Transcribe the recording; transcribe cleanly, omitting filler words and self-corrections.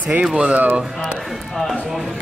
Table though.